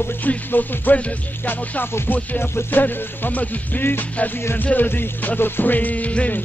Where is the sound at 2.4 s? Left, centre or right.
Left.